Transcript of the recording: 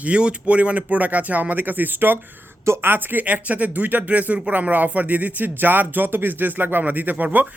Huge পরিমাণে product আছে আমাদের কাছে স্টক। তো আজকে একসাথে দুইটা ড্রেসের উপর আমরা অফার দিয়ে দিচ্ছি, যার যত পিস ড্রেস লাগবে আমরা দিতে পারবো।